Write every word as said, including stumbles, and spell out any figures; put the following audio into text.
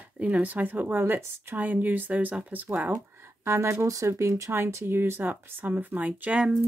You know, so I thought, well, let's try and use those up as well. And I've also been trying to use up some of my gems.